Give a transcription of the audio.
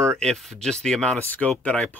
If just the amount of scope that I put